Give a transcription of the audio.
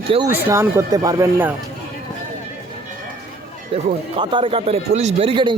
কেউ স্নান করতে পারবেন না। দেখুন কাতারে কাতারে পুলিশ ব্যারিকেডিং।